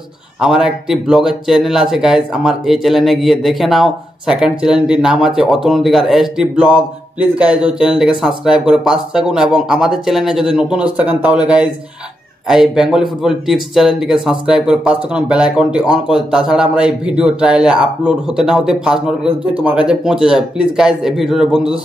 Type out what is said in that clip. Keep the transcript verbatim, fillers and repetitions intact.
আমার একটি ব্লগের চ্যানেল আছে গাইজ, আমার এই চ্যানেলে গিয়ে দেখে নাও। সেকেন্ড চ্যানেলটির নাম আছে অতনু দিগার HD blog. Please guys, ওই চ্যানেলটিকে সাবস্ক্রাইব করে পাশে থাকুন এবং আমাদের চ্যানেলে যদি নতুন এসে থাকেন তাহলে গাইজ এই Bengali football tips চ্যানেলটিকে সাবস্ক্রাইব করে পাশে থাকুন, বেল আইকনটি অন করে। তাছাড়া আমরা এই ভিডিও ট্রায়ালে আপলোড হতে না হতে ফার্স্ট নোটিফিকেশন তোমার কাছে পৌঁছে যায়। প্লিজ গাইজ, এই ভিডিওর বন্ধুদের।